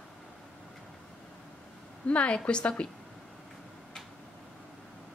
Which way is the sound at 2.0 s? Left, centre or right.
Left.